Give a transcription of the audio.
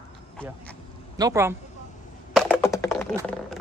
Yeah. No problem. Ooh.